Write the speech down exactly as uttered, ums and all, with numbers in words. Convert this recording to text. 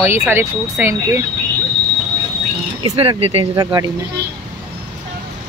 और ये सारे फ्रूट्स हैं इनके, इसमें रख देते हैं जरा गाड़ी में।